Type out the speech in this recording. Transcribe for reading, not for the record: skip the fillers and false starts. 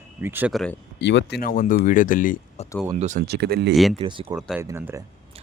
ವೀಕ್ಷಕರೇ, ಇವತ್ತಿನ ಒಂದು ವಿಡಿಯೋದಲ್ಲಿ ಅಥವಾ ಒಂದು ಸಂಚಿಕೆಯಲ್ಲಿ ಏನು ತಿಳಿಸಿಕೊಡ್ತಾ ಇದ್ದೀನಂದರೆ,